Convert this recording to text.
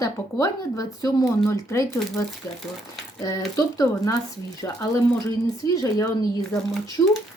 Та пакування 27.03.25. Тобто вона свіжа, але може і не свіжа, я її замочу.